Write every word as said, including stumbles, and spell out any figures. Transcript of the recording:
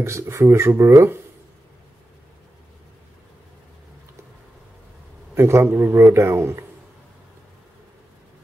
Through this rubber row and clamp the rubber row down.